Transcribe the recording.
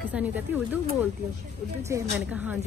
पाकिस्तानी कहती उर्दू बोलती हो, उर्दू से? मैंने कहा हाँ जी।